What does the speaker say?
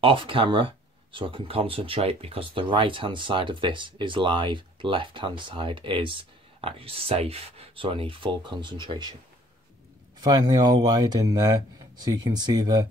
Off camera, so I can concentrate, because the right hand side of this is live, left hand side is actually safe, so I need full concentration. Finally all wired in there, so you can see the